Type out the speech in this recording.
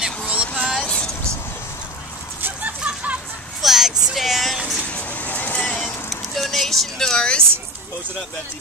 Roll-a-Paws, flag stand, and then donation doors. Close it up, Betsy.